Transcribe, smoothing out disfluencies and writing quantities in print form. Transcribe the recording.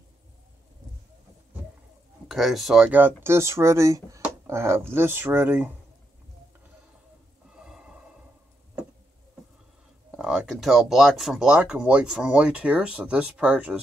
Okay, so I got this ready. I have this ready. Now I can tell black from black and white from white here, so this part is